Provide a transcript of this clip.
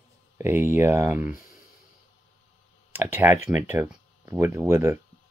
a attachment to with a